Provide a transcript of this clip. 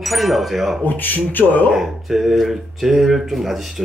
8이 나오세요. 진짜요? 네, 제일 좀 낮으시죠.